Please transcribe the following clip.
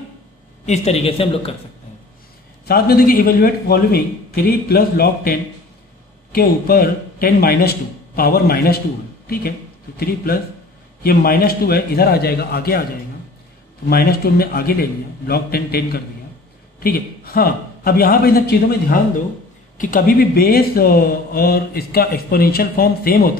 इस तरीके से हम लोग कर सकते हैं। साथ में देखिए evaluate following 3 plus log 10 के ऊपर 10 minus 2 power minus 2 है, ठीक है। तो 3 प्लस ये -2 है, इधर आ जाएगा, आगे आ जाएगा, तो -2 में आगे ले लिया, log 10 10 कर दिया, ठीक है। हाँ, अब यहाँ पे इन सब चीज़ों में ध्यान दो कि कभी भी बेस और इसका exponential form same होता।